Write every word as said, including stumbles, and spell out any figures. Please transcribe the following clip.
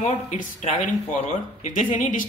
Mode, it's traveling forward. If there is any